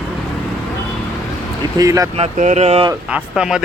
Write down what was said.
इथे इलात ना तर आस्थामध्ये.